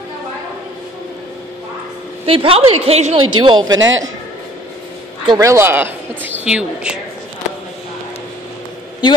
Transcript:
They probably occasionally do open it. Gorilla. That's huge. You